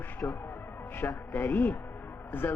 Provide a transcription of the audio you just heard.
Що шахтарі.